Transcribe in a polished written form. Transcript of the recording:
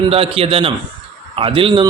ഉണ്ടാക്കിയ ധനം, അതിൽ നിന്ന്.